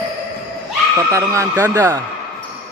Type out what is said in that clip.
Pertarungan ganda.